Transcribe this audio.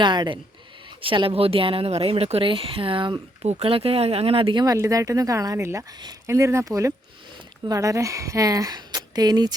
Garden, ശലഭോദ്യാനം എന്ന് പറയും. ഇവിടെ കുറേ പൂക്കളൊക്കെ അങ്ങനെ അധികം വലുതായിട്ടൊന്നും കാണാനില്ല. എന്നിരുന്നാൽ പോലും വളരെ തേനീച്ച.